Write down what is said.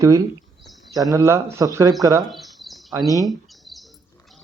होईल. चॅनलला सबस्क्राईब करा आणि.